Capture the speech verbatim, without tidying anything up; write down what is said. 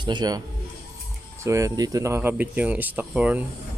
Na siya. So ayan, dito nakakabit yung stock horn.